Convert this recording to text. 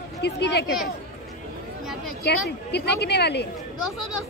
किसकी जैकेट है? कैसे, कितने कितने वाली? 200।